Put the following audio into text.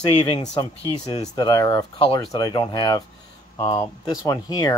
Saving some pieces that are of colors that I don't have. This one here.